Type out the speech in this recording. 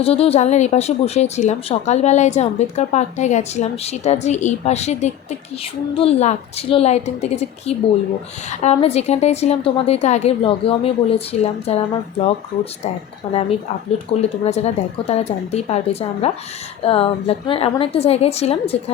যদিও জানলার এই পাশে বসেছিলাম, সকালবেলায় যে আম্বেদকর পার্কটায় গেছিলাম সেটা যে এই পাশে দেখতে কি সুন্দর লাগছিল লাইটিং থেকে, যে কী বলবো। আর আমরা যেখানটায় ছিলাম তোমাদেরকে আগের ব্লগেও আমি বলেছিলাম, যারা আমার ব্লগ রোজ দেখ, মানে আমি আপলোড করলে তোমরা যারা দেখো তারা জানতেই পারবে যে আমরা লখনৌয়ের এমন একটা জায়গায় ছিলাম যেখানে।